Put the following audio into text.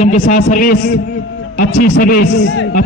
के साथ सर्विस, अच्छी सर्विस।